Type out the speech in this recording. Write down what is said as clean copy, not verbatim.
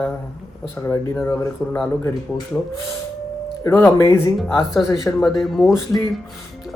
सगळा डिनर वगैरे करून आलो, घरी पोहोचलो. It was amazing. आजच्या सेशनमध्ये मोस्टली.